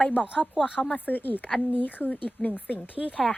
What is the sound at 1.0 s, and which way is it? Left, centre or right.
Speech, left.